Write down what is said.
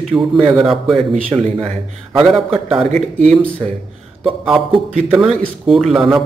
Institute में अगर आपको एडमिशन लेना है, अगर आपका टारगेट एम्स है तो आपको कितना स्कोर लाना।